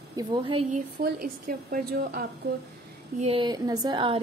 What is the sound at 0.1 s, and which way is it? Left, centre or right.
A woman's voice, centre.